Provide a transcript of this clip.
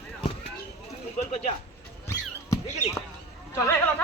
গোল কর যা।